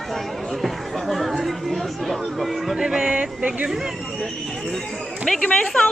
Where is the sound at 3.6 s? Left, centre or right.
Centre.